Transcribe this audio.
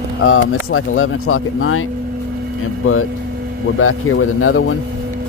It's like 11 o'clock at night, but we're back here with another one.